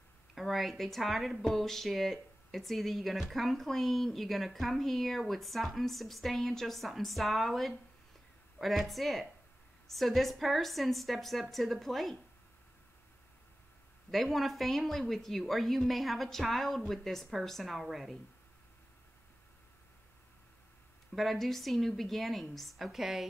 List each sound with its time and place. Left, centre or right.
0.3 s speech: centre
14.1 s speech: centre
21.1 s speech: centre